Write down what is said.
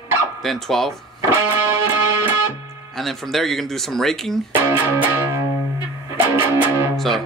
Then 12. And then from there, you're gonna do some raking. So.